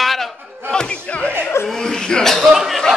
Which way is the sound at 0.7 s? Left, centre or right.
Left.